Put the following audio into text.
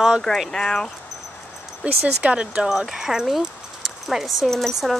Dog right now. Lisa's got a dog, Hemy. Might have seen him in some of